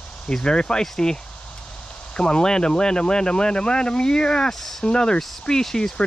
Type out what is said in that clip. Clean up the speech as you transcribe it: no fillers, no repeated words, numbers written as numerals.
He's very feisty. Come on, land him, land him, land him, land him, land him. Yes! Another species for